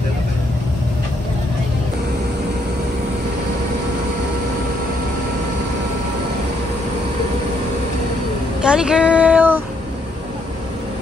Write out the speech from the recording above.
Cali girl!